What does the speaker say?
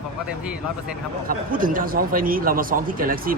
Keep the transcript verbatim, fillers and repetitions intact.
ผมก็เต็มที่ร้อยเปอร์เซ็นต์ครับผม ครับพูดถึงการซ้อมไฟต์นี้เรามาซ้อมที่กาแล็กซี่